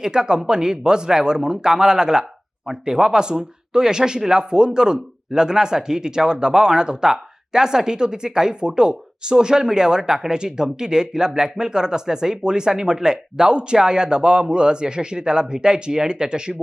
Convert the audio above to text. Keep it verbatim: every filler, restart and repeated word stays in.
एका कंपनीत bus driver म्हणून कामाला लागला, पण तेव्हापासून तो यशश्रीला फोन करून लग्नासाठी तिच्यावर दबाव आणत होता. त्यासाठी तो तिचे काही फोटो सोशल मीडियावर टाकण्याची धमकी देत तिला ब्लॅकमेल करत असल्याचंही पोलिसांनी म्हटलंय. दाऊदच्या या दबावामुळेच यशस्वी त्याला भेटायची आणि त्याच्याशी.